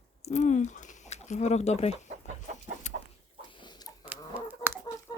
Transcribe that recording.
Горох добрий.